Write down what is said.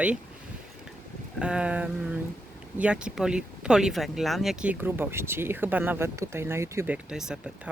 Jaki poliwęglan, jakiej grubości i chyba nawet tutaj na YouTubie ktoś zapytał.